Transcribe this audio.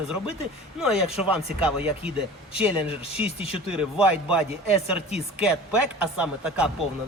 Зробити. Ну а якщо вам цікаво, як їде Challenger 6.4 Wide Body SRT Scat Pack, а саме така повна.